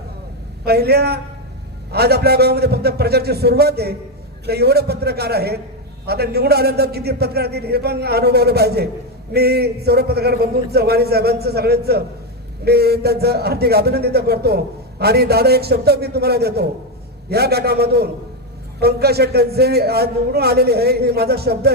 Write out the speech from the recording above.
पहिल्या आज आपल्या गावामध्ये फक्त प्रचाराची सुरुवात आहे, तर एवढे पत्रकार आहेत. आता निवडून आल्यानंतर किती पत्रकार येतील हे पण अनुभवलं पाहिजे. मी सर्व पत्रकार बंधूंचं, वाणी साहेबांचं, सगळ्यांचं मी त्यांचं हार्दिक अभिनंदन करतो. आणि दादा, एक शब्द मी तुम्हाला देतो, या गटामधून पंकज शेठ आज निवडून आलेले आहे, हे माझा शब्द.